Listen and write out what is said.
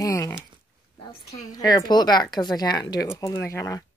That was kind of hard. Here, pull it back because I can't do it holding the camera.